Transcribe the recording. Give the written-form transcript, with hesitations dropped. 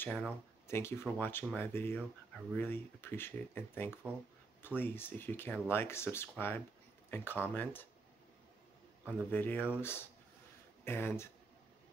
Channel. Thank you for watching my video. I really appreciate and thankful. Please, if you can, like, subscribe, and comment on the videos. And